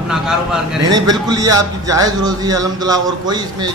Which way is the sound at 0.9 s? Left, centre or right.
Centre.